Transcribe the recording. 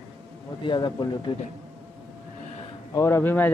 बहुत ही ज़्यादा पोल्यूटेड है। और अभी मैं।